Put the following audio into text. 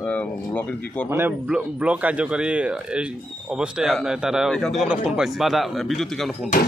ব্লকের কি করবো। মানে ব্লক কার্যকরী এই অবস্থায় আপনার তারা এখান থেকে আমরা ফোন পাইছি, বাধা। বিডিও থেকে আমরা ফোন পাইছি।